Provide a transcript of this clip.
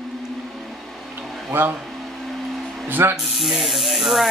Well, it's not just me. It's